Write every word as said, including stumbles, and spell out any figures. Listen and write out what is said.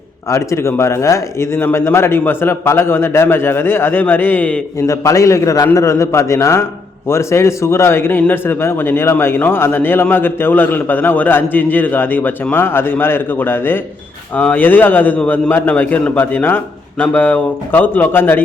அடிச்சிருக்கேன் பாருங்கள். இது நம்ம இந்த மாதிரி அடிக்கும் பஸ்ஸில் பலகை வந்து டேமேஜ் ஆகாது. அதே மாதிரி இந்த பலகையில் வைக்கிற ரன்னர் வந்து பார்த்தீங்கன்னா ஒரு சைடு சுகராக வைக்கணும், இன்னொரு சைடு பார்த்தீங்கன்னா கொஞ்சம் நீளமாக வைக்கணும். அந்த நீளமாக இருக்கிற எவ்வளோ இருக்குன்னு பார்த்தீங்கன்னா ஒரு அஞ்சு இன்ச்சு இருக்கும் அதிகபட்சமாக, அதுக்கு மேலே இருக்கக்கூடாது. எதுக்காக அது இந்த மாதிரி நம்ம வைக்கிறோன்னு பார்த்தீங்கன்னா நம்ம கவுத்தில் உட்காந்து அடி.